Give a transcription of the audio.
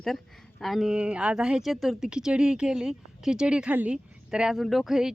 तर आणि आज आहे चतुर्थी, खिचडी केली, खिचडी खाल्ली, तर अजून डोकंही.